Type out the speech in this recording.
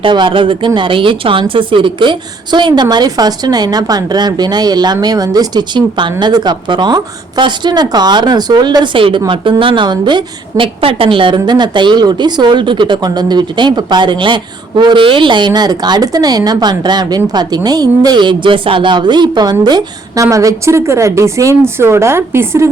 வர்றதுக்கு நிறைய சான்சஸ் இருக்குது. ஸோ இந்த மாதிரி ஃபஸ்ட்டு நான் என்ன பண்ணுறேன் அப்படின்னா, எல்லாமே வந்து ஸ்டிச்சிங் பண்ணதுக்கப்புறம் ஃபஸ்ட்டு நான் corner shoulder side மட்டும்தான் நான் வந்து நெக் பேட்டர்ன்லேருந்து நான் தையல் ஓட்டி ஷோல்டர் கிட்ட கொண்டு வந்து விட்டுட்டேன். இப்போ பாருங்களேன், ஒரே லைனாக இருக்குது. அடுத்து நான் என்ன பண்ணுறேன் அப்படின்னு பார்த்தீங்கன்னா, இந்த எட்ஜஸ், அதாவது இப்போ வந்து நம்ம வச்சிருக்கிற டிசைன்ஸோட பிசுறு.